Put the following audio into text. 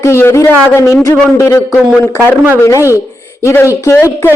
எதிராக நின்று கொண்டிருக்கும் உன் கர்ம வினை இதை கேட்க.